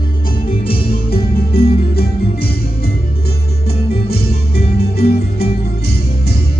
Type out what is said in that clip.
(no speech)